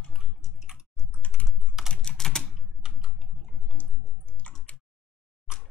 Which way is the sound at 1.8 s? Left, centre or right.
Centre.